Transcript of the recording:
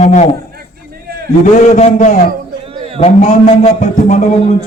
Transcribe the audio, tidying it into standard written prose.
ఇదే విధంగా బ్రహ్మాండంగా ప్రతి మండలం నుంచి.